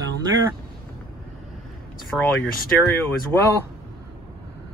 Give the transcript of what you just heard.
Down there. It's for all your stereo as well.